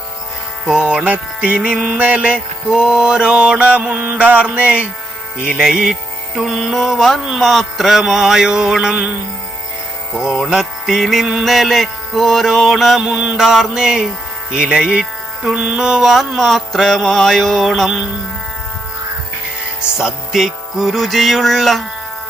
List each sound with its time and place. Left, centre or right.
0.7 s music: centre
5.6 s music: centre
10.5 s mantra: centre
13.0 s music: centre
13.3 s mantra: centre
14.5 s music: centre
15.5 s mantra: centre
19.8 s mantra: centre